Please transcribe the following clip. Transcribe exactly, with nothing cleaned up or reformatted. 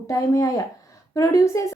കൂട്ടായ്മയായ പ്രൊഡ്യൂസേഴ്സ്.